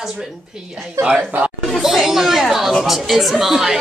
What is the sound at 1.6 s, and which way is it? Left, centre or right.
Speech, centre.